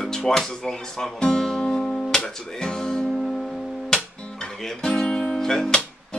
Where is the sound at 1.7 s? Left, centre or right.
Centre.